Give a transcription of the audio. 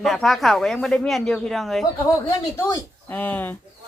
น่ะผ้าเข่าก็ยังไม่ได้เมียนอยู่พี่น้องเอ้ย โคกกะโหเฮือนมีตุ้ย เออ